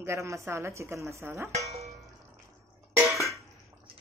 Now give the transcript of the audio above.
Garam masala, chicken masala.